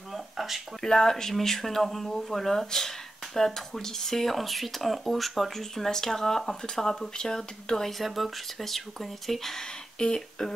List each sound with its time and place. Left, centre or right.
0.1 s a sound: centre
0.8 s speech: centre
8.0 s speech: centre
9.9 s speech: centre